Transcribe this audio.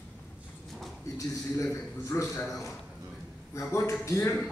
It is 11. We've lost an hour. We are going to deal.